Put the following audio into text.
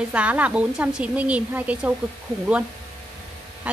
Giá là 490.000, hai cây trâu cực khủng luôn. Hai.